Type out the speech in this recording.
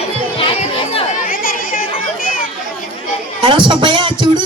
అరే సుబ్బయ్య చూడు.